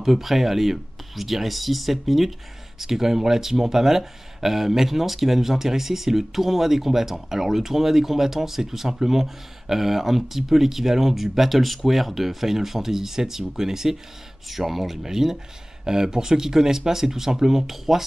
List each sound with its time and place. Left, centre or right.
0.0 s speech: centre
15.0 s speech: centre